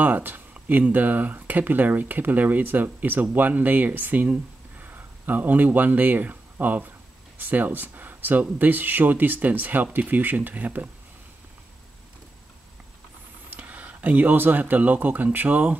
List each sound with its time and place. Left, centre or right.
0.0 s speech: right
13.5 s speech: right